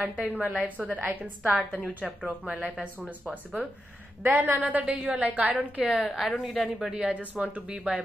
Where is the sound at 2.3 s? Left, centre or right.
Right.